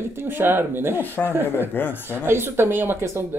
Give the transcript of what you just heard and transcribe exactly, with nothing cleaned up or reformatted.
Ele tem um charme, né? Tem um charme e elegância, né? Isso também é uma questão.